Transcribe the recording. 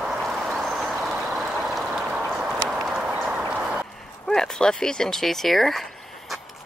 We're at Fluffy's and she's here.